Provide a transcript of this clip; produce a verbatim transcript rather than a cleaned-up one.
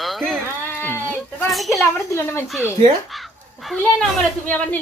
এই, তো আমি গেলে আমার দিল না মানছি। কে? কইলে না আমারে তুমি আবার।